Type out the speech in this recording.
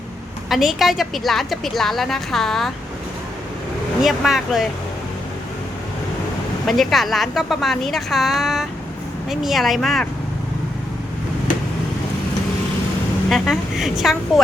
อันนี้ใกล้จะปิดร้านจะปิดร้านแล้วนะคะ เงียบมากเลย บรรยากาศร้านก็ประมาณนี้นะคะ ไม่มีอะไรมาก ช่างป่วย